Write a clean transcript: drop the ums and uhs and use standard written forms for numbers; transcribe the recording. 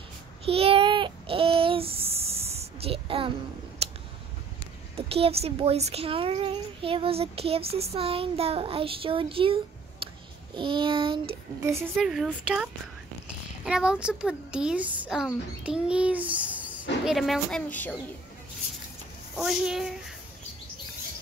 Here is the KFC boys counter. Here was a KFC sign that I showed you. And this is the rooftop. And I've also put these thingies. Wait a minute, let me show you. Over here.